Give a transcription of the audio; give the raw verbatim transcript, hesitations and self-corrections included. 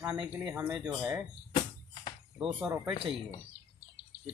खाने के लिए हमें जो है दो सौ रुपये चाहिए।